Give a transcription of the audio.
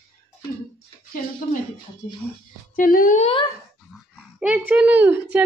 चेनू को मैं दिखाती हूँ। चेनू, ए चेनू।